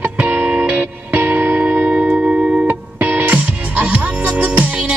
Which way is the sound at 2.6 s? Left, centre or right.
Right.